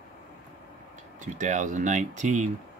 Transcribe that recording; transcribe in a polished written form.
2019.